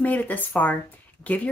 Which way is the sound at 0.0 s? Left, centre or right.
Left.